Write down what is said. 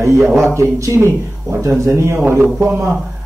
Raia wake nchini, Watanzania waliokwama.